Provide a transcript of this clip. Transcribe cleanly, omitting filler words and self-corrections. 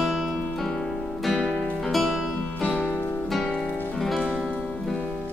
(no speech)